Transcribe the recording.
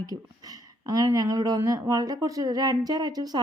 അങ്ങനെ ഞങ്ങളിവിടെ വന്ന് വളരെ കുറച്ച് ഒരു 5-6 ഐറ്റം.